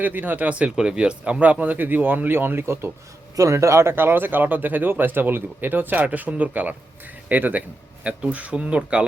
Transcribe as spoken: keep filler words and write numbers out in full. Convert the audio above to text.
তিন হাজার টাকা সেল করে ভিউয়ার্স। আমরা আপনাদেরকে দিব অনলি অনলি কত? চলুন, এটা আর একটা কালার আছে, কালারটা দেখাই দেবো, প্রাইসটা বলে দিব। এটা হচ্ছে আর একটা সুন্দর কালার। এটা দেখেন, এত সুন্দর কালার।